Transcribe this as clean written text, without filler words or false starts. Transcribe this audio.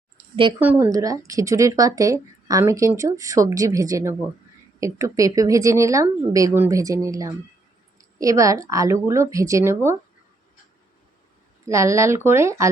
দেখুন বন্ধুরা, খিচুড়ির পাতে আমি কিন্তু সবজি ভেজে নেব। একটু পেঁপে ভেজে নিলাম, বেগুন ভেজে নিলাম। এবার আলুগুলো ভেজে নেব লাল লাল করে।